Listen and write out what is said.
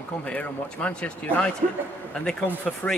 Come here and watch Manchester United, and they come for free.